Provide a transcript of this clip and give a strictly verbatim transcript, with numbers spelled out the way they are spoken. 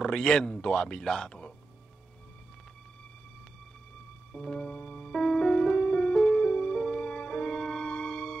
Riendo a mi lado.